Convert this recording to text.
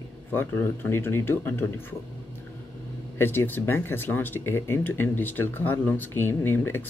For 2022 and 24. HDFC Bank has launched a end-to-end digital car loan scheme named